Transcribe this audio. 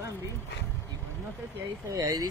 Bambi. Y pues no sé si ahí se ve, ahí.